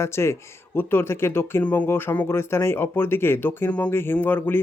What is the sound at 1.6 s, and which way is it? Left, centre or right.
Speech, left.